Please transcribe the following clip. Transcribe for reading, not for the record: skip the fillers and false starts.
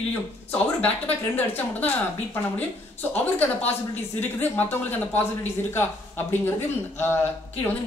So our back to back ரெண்டு அடிச்சா மட்டும் தான் பீட் பண்ண முடியும். ஸோ அவருக்கு அந்த பாசிபிலிட்டிஸ் இருக்குது, மற்றவங்களுக்கு அந்த பாசிபிலிட்டிஸ் இருக்கா அப்படிங்கிறது கீழே வந்து.